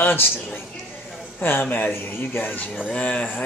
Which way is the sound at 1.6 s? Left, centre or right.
Left.